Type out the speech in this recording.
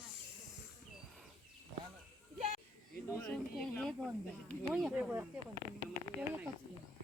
लसूण ते हे दोन द्या. तो एकच. तो एकच.